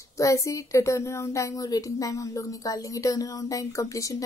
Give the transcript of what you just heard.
तो ऐसे ही turn around time और वेटिंग टाइम हम लोग निकाल लेंगे। Turn around time completion.